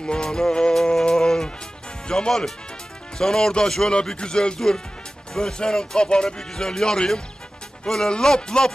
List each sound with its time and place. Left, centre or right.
0.0 s music: centre
2.0 s speech: centre